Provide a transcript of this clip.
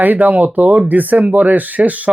চাহিদা মতো ডিসেম্বরের শেষ।